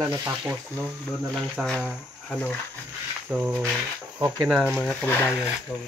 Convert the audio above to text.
Natapos, no? Doon na lang sa ano. So okay na mga kababayan. So.